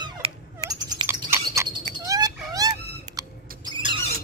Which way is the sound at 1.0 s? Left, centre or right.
Centre.